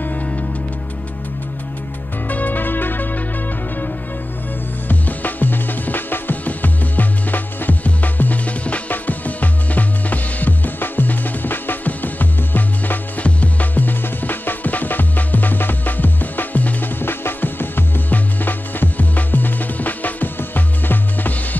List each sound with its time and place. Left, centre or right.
0.0 s music: left
2.2 s music: left
4.8 s music: left